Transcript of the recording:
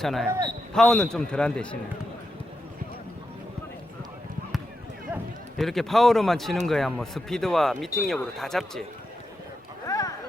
잖아요. 파워는 좀 덜한 대신에 이렇게 파워로만 치는 거야. 뭐 스피드와 미팅력으로 다 잡지.